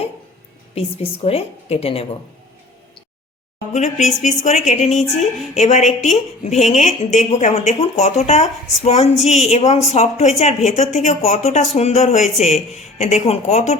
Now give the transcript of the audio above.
Piece piece করে কেটে নেব। সবগুলো পিস পিস করে কেটে নিয়েছি। এবার একটি ভেঙে দেখব কেমন। দেখুন কতটা স্পঞ্জি এবং সফট হয়েছে, আর ভেতর থেকেও কতটা সুন্দর হয়েছে। দেখুন কতটা।